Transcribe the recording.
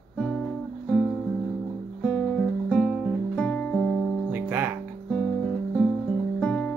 Like that.